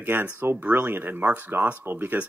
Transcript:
Again, so brilliant in Mark's gospel because